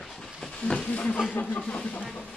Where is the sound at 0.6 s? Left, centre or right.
Centre.